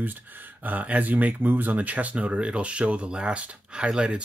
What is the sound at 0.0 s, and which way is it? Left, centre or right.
Speech, right.